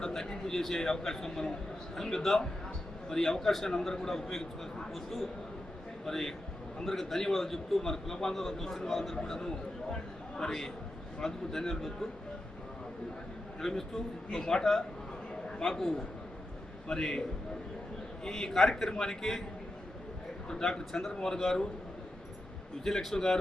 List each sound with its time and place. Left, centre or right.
0.0 s a sound: centre
0.7 s a man's voice: centre
6.1 s a man's voice: centre
9.1 s a man's voice: centre
13.6 s a man's voice: centre
18.3 s a man's voice: centre
20.5 s a man's voice: centre
21.3 s a man's voice: centre
22.8 s a man's voice: centre